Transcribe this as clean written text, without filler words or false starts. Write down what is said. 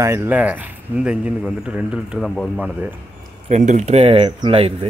இல்லை, இந்த இன்ஜினுக்கு வந்துட்டு 2 லிட்டரு தான் போதுமானது. 2 லிட்டரே ஃபுல்லாகிடுது.